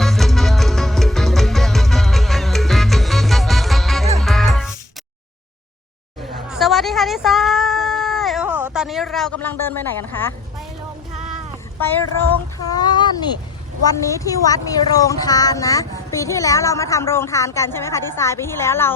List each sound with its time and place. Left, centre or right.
0.0 s music: centre
6.3 s a sound: centre
12.5 s a woman's voice: centre